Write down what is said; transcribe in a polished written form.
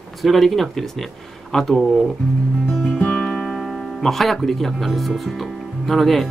それができなくてですね、あと、まあ、早くできなくなるんです、そうすると。なので、